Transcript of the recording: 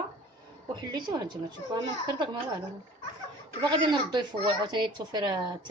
وحليتوها نتوما تشوفوها ما مكردغ ما والو. دابا غادي نردو يفور عاوتاني التوفيره.